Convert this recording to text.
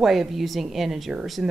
Way of using integers in